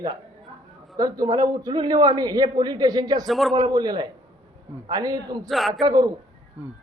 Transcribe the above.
तर तुम्हाला उचलून नेऊ आम्ही, हे पोलीस स्टेशनच्या समोर मला बोललेलं आहे आणि तुमचं आका करू.